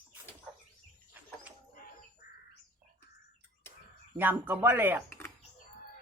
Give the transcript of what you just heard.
ยำก็บ่แหลก